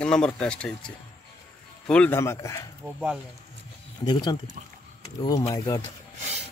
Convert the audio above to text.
Number test ହେଇଛି, ଫୁଲ୍ ଧମାକା। ଦେଖୁଛନ୍ତି, ଓ ମାଇ ଗଡ୍।